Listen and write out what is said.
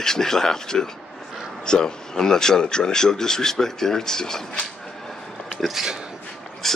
Makes me laugh too. So I'm not trying to show disrespect here. It's just, it's